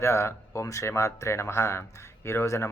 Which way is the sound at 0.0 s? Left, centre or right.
Left.